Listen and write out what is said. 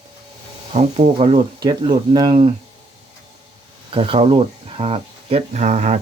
ของปูก็หลุด7หลุด1ก็เขาหลุด5 7 5 5